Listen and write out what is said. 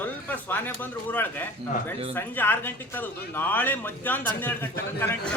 ಸ್ವಲ್ಪ ಸ್ವಾನೆ ಬಂದ್ರೆ ಊರೊಳಗೆ ಸಂಜೆ 6 ಗಂಟೆಗೆ ತಗದು ನಾಳೆ ಮಧ್ಯಾಹ್ನದ 12 ಗಂಟೆಗೆ ಕರೆಂಟ್.